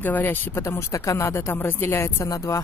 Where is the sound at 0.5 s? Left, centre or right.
Left.